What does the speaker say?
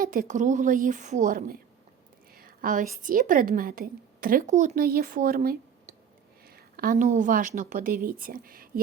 Круглої форми. А ось ці предмети трикутної форми. Ану, уважно подивіться.